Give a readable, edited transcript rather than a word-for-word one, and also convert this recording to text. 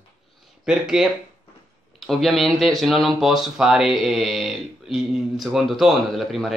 Perché ovviamente se no non posso fare il secondo tono della prima.